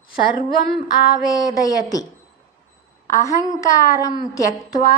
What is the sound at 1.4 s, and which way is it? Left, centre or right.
Speech, centre.